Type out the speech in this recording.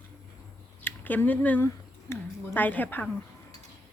เค็มนิดนึง ไตแทบพัง